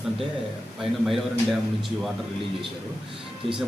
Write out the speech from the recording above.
అంటే పైన మైలవరం డ్యామ్ నుంచి వాటర్ రిలీజ్ చేశారు. చేసిన.